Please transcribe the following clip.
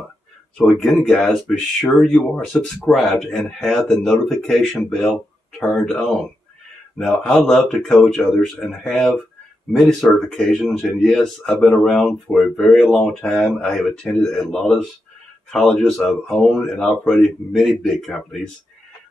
So again, guys, be sure you are subscribed and have the notification bell turned on. Now, I love to coach others and have many certifications, and yes, I've been around for a very long time. I have attended a lot of colleges. I've owned and operated many big companies.